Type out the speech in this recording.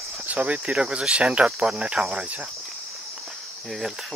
सबैतिरको चाहिँ सेन्टर पर्ने ठाउँ रहेछ यो।